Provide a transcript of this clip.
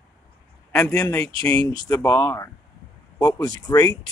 And then they changed the bar. What was great